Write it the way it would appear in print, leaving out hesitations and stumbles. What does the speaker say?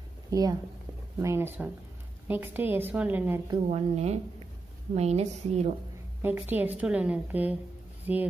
இல்லையா? -1. Next S ஒனில் என்ன இருக்குது? 1 -0. நெக்ஸ்ட்டு எஸ் டூவில் என்ன இருக்குது? 0.